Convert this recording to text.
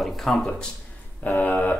Complex.